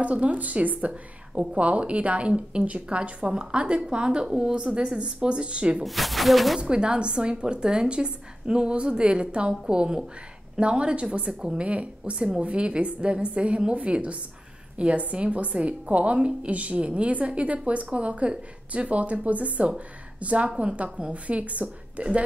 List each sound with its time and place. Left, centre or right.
0.0 s a woman's voice: right
3.0 s a woman's voice: right
5.9 s speech: centre
6.6 s a woman's voice: right